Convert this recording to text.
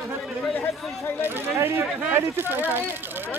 Hayley, Hayley, just way.